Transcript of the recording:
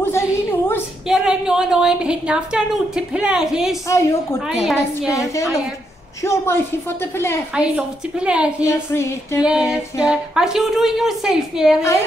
Any news? Yeah, no, I'm heading off there now to Pilates. Are you good girl? I am, yeah, That's great. I am. Sure, mighty for the Pilates. I love the Pilates. They're great, they're great, yeah. Are you doing yourself, Mary?